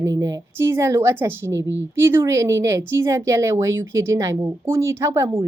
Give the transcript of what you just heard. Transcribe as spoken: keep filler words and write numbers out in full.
အနေနဲ့ကျည်ဆန်လိုအပ်ချက်ရှိနေပြီးပြည်သူတွေအနေနဲ့ကျည်ဆန်ပြန်လည်ဝယ်ယူဖြည့်တင်းနိုင်ဖို့ကူညီထောက်ပံ့မှု။